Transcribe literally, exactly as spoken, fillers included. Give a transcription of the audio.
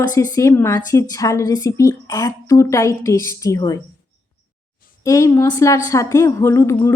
প্রসেসে মাছের ঝাল রেসিপি এতটাই টেস্টি হয়। এই মশলার সাথে হলুদ গুঁড়ো।